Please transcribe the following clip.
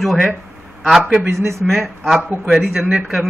जो है आपके बिजनेस में आपको क्वेरी जनरेट करने।